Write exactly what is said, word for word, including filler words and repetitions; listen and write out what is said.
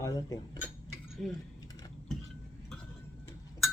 Alat eh. Mm.